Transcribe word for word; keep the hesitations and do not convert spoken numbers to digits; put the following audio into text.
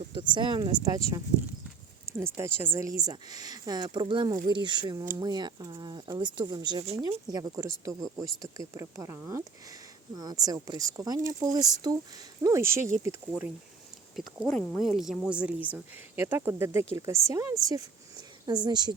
Тобто це нестача, нестача заліза. Е, Проблему вирішуємо ми е, листовим живленням. Я використовую ось такий препарат, Е, це оприскування по листу. Ну і ще є підкорень. Під корень ми льємо залізо. І отак от декілька сеансів. Значить,